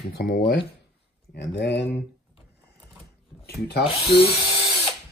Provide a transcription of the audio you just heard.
Can come away. And then two top screws.